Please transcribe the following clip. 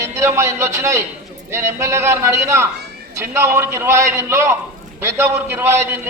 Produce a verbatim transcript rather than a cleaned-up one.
ఇందిరమ్మ ఇండ్లు వచ్చినాయి. నేను ఎమ్మెల్యే గారిని అడిగినా, చిన్న ఊరికి ఇరవై ఐదు ఇండ్లు, పెద్ద ఊరికి ఇరవై ఐదు ఇండ్లు.